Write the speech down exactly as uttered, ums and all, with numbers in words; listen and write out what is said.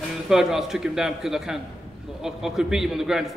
And in the third round, I took him down because I can. I, I could beat him on the ground if